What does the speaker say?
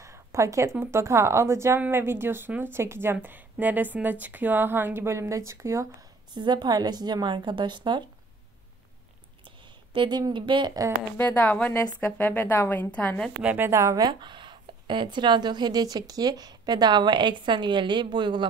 Paket mutlaka alacağım ve videosunu çekeceğim. Neresinde çıkıyor, hangi bölümde çıkıyor size paylaşacağım arkadaşlar. Dediğim gibi bedava Nescafe, bedava internet ve bedava Trendyol hediye çeki, bedava Exxen üyeliği bu uygulama.